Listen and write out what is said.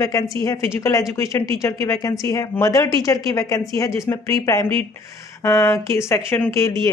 Vacancy है, physical education teacher की vacancy है, मदर टीचर की वैकेंसी है, जिसमें प्री प्राइमरी के सेक्शन के लिए।